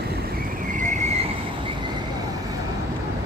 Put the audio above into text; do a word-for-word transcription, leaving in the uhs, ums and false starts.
(no speech)